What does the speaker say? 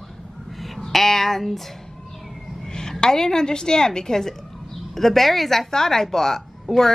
And I didn't understand because the berries I thought I bought were